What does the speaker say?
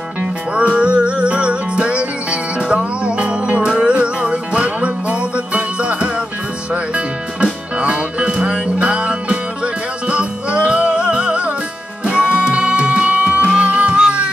Words, they don't really work with all the things I have to say. Don't you think that music is the first?